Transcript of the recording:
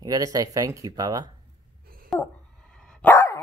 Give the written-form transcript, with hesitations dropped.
You gotta say thank you, Bubba.